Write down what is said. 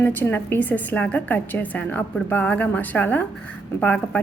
చిన్న చిన్న పీసెస్ లాగా కట్ చేశాను. అప్పుడు బాగా మసాలా బాగా.